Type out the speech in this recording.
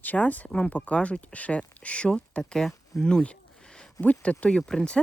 Час вам покажуть ще, що таке нуль. Будьте тою принцесою.